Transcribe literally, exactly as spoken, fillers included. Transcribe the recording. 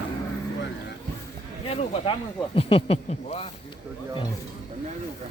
เนี่ยลูกกว่าสามหมื่นกว่า บ่ตัวเดียวแต่แม่ลูก